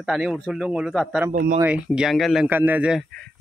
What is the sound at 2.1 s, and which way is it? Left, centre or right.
Speech, centre.